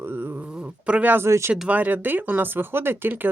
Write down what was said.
Пров'язуючи два ряди, у нас виходить тільки